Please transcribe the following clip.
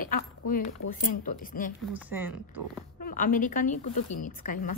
あ、こういう5セントですね。 5セント。これもアメリカに行くときに使います。